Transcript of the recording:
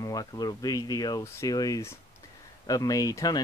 Like a little video series of me turning